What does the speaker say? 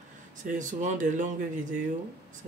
C'est souvent des longues vidéos.